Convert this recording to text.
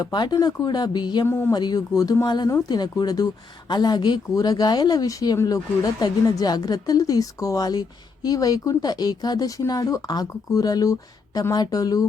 పొరపాటున కూడా బియ్యము మరియు గోధుమలను తినకూడదు. అలాగే కూరగాయల విషయంలో కూడా తగిన జాగ్రత్తలు తీసుకోవాలి. ఈ వైకుంఠ ఏకాదశి నాడు ఆకుకూరలు, టమాటోలు.